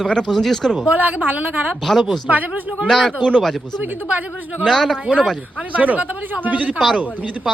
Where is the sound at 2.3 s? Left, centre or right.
Right.